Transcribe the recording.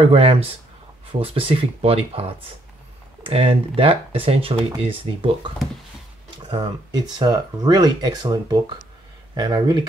Programs for specific body parts. And that essentially is the book. It's a really excellent book, and I really